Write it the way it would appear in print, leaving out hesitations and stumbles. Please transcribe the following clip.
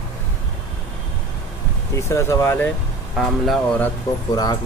तीसरा सवाल है, हामला औरत को खुराक।